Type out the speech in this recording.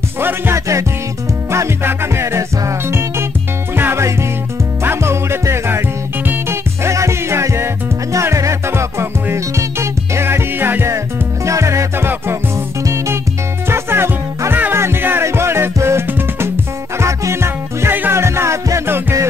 Orunyacheki mamitaka ng'eresa kuna baibi bamourete egari egari yaye anyorerete bokong'we egari yaye anyorerete bokong'u Joseph arabandigara iboretwe agakina buya igare na piendonge.